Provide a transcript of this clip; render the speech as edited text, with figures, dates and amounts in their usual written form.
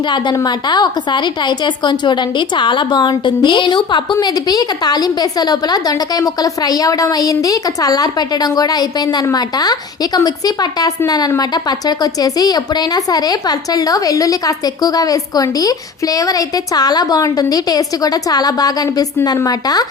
రాదనమాట. ఒకసారి ట్రై చేసుకొని చూడండి, చాలా బాగుంటుంది. నేను పప్పు మెదిపి ఇక తాలింపు వేసే లోపల దొండకాయ ముక్కలు ఫ్రై అవ్వడం అయ్యింది. ఇక చల్లారి పెట్టడం కూడా అయిపోయింది అనమాట. ఇక మిక్సీ పట్టేస్తున్నాను అనమాట. పచ్చడికి వచ్చేసి ఎప్పుడైనా సరే పచ్చడిలో వెల్లుల్లి కాస్త ఎక్కువగా వేసుకోండి, ఫ్లేవర్ అయితే చాలా బాగుంటుంది, టేస్ట్ కూడా చాలా బాగా అనిపిస్తుంది అనమాట.